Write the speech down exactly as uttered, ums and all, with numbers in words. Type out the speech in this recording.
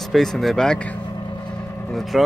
Space in the back of the truck.